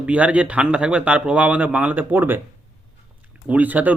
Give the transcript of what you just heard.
বিহারে যে ঠান্ডা থাকবে তার প্রভাব আমাদের বাংলাতে পড়বে, উড়িষ্যাতেও।